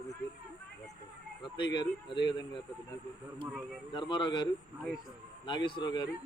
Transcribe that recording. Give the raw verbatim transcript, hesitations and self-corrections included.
మీ పేరు? రత్తయ్య గారు, అదేవిధంగా పెద్ద మీ పేరు? ధర్మారావు గారు, ధర్మారావు గారు, నాగేశ్వరరావు గారు.